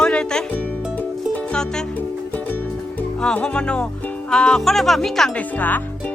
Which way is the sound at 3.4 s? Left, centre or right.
Left.